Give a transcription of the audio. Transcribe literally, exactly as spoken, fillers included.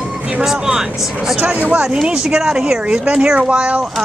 He responds. I tell you what, he needs to get out of here. He's been here a while.